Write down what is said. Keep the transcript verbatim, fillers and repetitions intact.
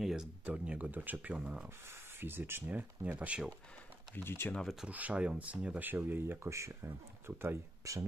Jest do niego doczepiona fizycznie, nie da się. Widzicie, nawet ruszając, nie da się jej jakoś tutaj przemieścić.